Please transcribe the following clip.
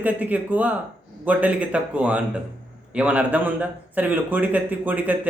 కత్తికి ఎక్కువ, గొడ్డలికి తక్కువ అంటారు. ఏమన్నా అర్థం ఉందా? సరే, వీళ్ళు కోడికత్తి కోడికత్తి.